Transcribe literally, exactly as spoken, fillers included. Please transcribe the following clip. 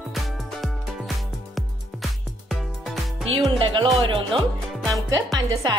ഈ ഉണ്ടകൾ ഓരോന്നും നമുക്ക് പഞ്ചസാര